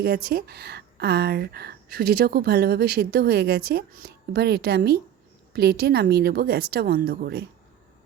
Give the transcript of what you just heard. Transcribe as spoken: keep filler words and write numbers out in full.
গেছে আর সুজিটাও খুব ভালোভাবে সেদ্ধ হয়ে গেছে। এবার এটা আমি প্লেটে নামিয়ে নেব গ্যাসটা বন্ধ করে।